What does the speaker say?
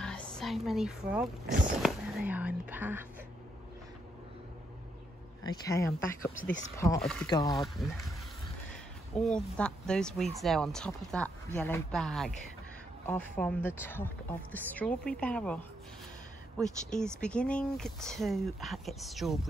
So many frogs. There they are in the path. Okay, I'm back up to this part of the garden. All that those weeds there on top of that yellow bag are from the top of the strawberry barrel, which is beginning to get strawberries.